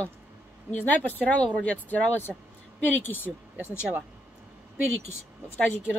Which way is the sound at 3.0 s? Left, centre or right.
Left.